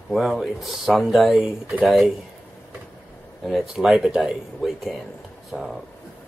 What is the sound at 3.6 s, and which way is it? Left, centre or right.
Speech, centre.